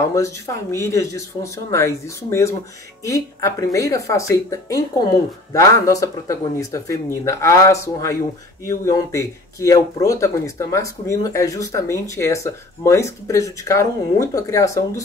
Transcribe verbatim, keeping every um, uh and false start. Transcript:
Traumas de famílias disfuncionais, isso mesmo. E a primeira faceta em comum da nossa protagonista feminina, a Sun Hayun, e o Yontae, que é o protagonista masculino, é justamente essa: mães que prejudicaram muito a criação dos